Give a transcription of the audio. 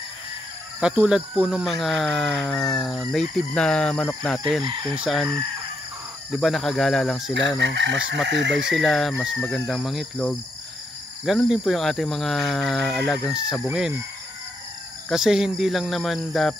Katulad po ng mga native na manok natin kung saan, 'di ba, nakagala lang sila, no? Mas matibay sila, mas magandang mangitlog. Ganon din po yung ating mga alagang sasabungin. Kasi hindi lang naman dapat